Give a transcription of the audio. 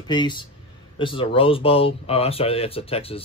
Piece. This is a Rose Bowl. Oh, I'm sorry, that's a Texas.